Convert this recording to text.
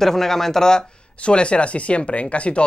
Teléfono de gama de entrada suele ser así siempre, en casi todos.